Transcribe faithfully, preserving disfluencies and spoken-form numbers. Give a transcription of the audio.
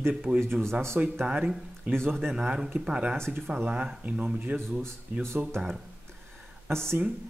Depois de os açoitarem, lhes ordenaram que parassem de falar em nome de Jesus e os soltaram. Assim,